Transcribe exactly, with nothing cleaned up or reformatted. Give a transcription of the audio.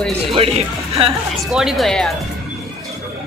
Squad ही तो है यार।